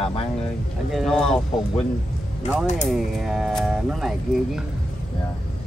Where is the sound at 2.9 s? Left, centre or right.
Centre.